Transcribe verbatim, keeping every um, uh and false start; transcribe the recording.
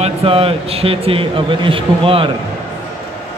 Chetty Avanish Kumar.